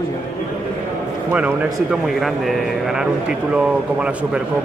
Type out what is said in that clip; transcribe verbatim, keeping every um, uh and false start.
Bueno, un éxito muy grande, ganar un título como la Supercopa.